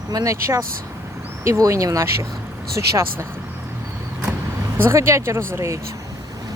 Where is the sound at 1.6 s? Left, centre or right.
Right.